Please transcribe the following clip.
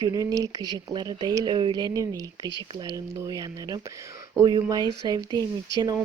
Günün ilk ışıkları değil, öğlenin ilk ışıklarında uyanırım. Uyumayı sevdiğim için.